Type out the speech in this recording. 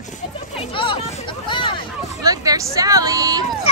Look, there's Sally.